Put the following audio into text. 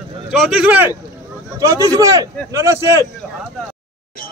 34 रुपये, 34 रुपये नरेश सेठ।